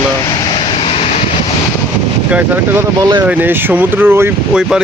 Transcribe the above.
Guys, আরেকটা কথা বলাই হয়নি, এই সমুদ্রের ওই পারে।